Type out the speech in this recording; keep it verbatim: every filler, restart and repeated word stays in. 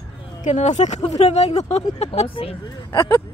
Que no vas a comprar McDonald's. Oh, sí.